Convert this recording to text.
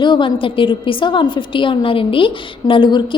130 rupees 150 అన్నారండి నలుగురికి.